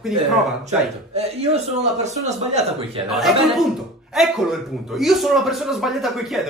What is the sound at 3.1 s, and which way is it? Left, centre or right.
Speech, centre.